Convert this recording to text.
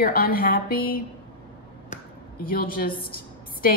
You're unhappy, you'll just stay.